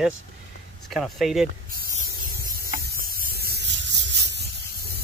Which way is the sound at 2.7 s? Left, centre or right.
Right.